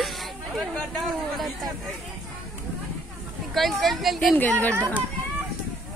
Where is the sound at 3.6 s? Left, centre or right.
Centre.